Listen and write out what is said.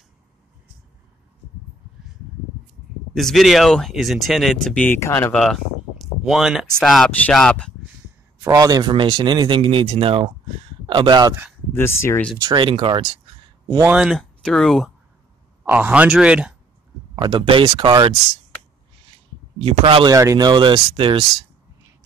This video is intended to be kind of a one-stop shop for all the information, anything you need to know about this series of trading cards. 1 through 100 are the base cards. You probably already know this. There's